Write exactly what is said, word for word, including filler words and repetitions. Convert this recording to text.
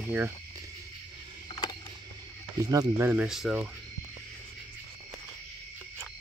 Here. He's nothing venomous though.